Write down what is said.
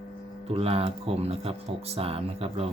ตุลาคมนะครับ63นะครับเรา